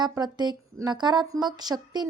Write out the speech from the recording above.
प्रत्येक नकारात्मक शक्ती.